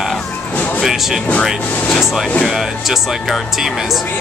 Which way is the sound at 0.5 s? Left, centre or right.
Left.